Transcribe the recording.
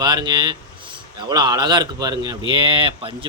பாருங்க, எவ்வளோ அழகாக இருக்குது பாருங்க. அப்படியே பஞ்சு.